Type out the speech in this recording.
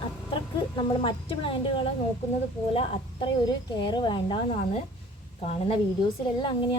അത്രക്ക് നമ്മൾ മറ്റ് പ്ലാന്റുകളെ നോക്കുന്നത് പോലെ അത്രയൊരു കെയർ വേണ്ടെന്നാണ് കാണുന്ന വീഡിയോസിലെല്ലാം അങ്ങനെയാണ്.